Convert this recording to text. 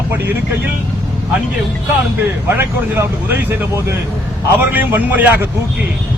அப்படி இருக்கையில் அங்கே உட்கார்ந்து வழக்கறிஞர் அவர்களுக்கு உதவி செய்த போது அவர்களையும் வன்முறையாக தூக்கி.